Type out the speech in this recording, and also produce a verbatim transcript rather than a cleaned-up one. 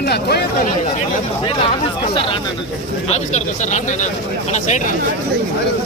Office కాడికి వస్తారు, రాండి అన్న. అన్న, సైడ్ రండి.